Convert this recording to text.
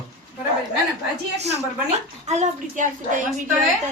બરાબર. ના ના, ભાજી એક નંબર બની. હાલો, આપણી ત્યાર સુધી મસ્ત હે.